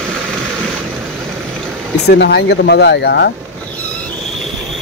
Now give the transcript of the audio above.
इससे नहाएंगे तो मज़ा आएगा। हाँ।